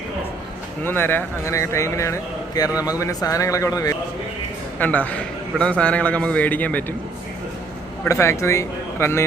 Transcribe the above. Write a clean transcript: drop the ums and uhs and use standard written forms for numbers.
3:30 അങ്ങനെ ടൈമിനാണ് കയറുന്നത്. നമുക്ക് പിന്നെ സാധനങ്ങളൊക്കെ ഇവിടെ നിന്ന് കണ്ട, ഇവിടെ നിന്ന് സാധനങ്ങളൊക്കെ നമുക്ക് മേടിക്കാൻ പറ്റും. ഇവിടെ ഫാക്ടറി റൺ.